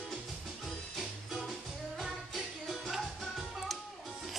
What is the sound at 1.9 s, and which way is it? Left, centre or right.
Music, centre.